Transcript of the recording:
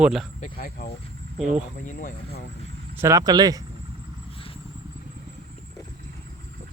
ดเหรอ ไปขายเขา โอ้ เอาไปยี่หน่วยของเรา สลับกันเลย